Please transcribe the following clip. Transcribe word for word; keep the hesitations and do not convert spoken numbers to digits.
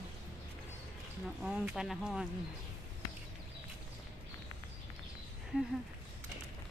Noong panahon.